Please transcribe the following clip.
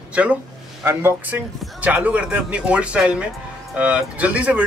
चलो अनबॉक्सिंग चालू करते हैं अपनी ओल्ड स्टाइल में। जल्दी से।